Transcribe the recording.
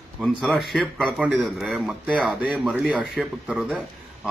ಒಂದ್ಸಲ ಶೇಪ್ ಕಳ್ಕೊಂಡಿದೆ ಅಂದ್ರೆ ಮತ್ತೆ ಅದೇ ಮರಳಿ ಆ ಶೇಪ್ ತರೋದೆ.